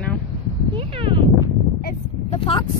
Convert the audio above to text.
Now. Yeah. If the fox.